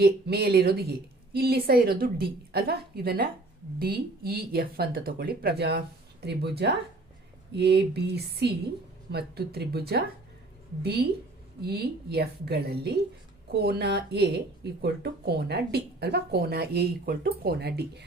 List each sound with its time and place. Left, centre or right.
0.0 s a woman's voice: right